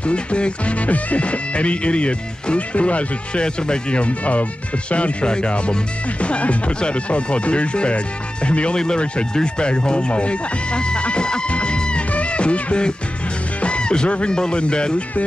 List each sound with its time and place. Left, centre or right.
0.0 s speech: left
12.1 s music: left
14.3 s speech: left